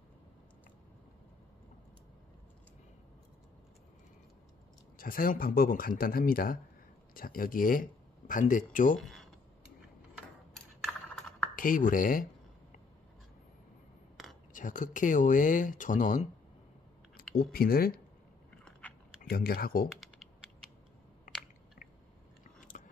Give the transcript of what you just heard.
자, 사용 방법은 간단합니다. 자, 여기에 반대쪽 케이블에 자, 크케어의 전원 5핀을 연결하고.